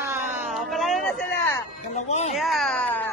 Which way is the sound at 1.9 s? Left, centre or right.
Left.